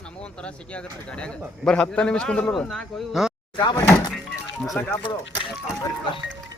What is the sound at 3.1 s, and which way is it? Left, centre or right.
Speech, centre.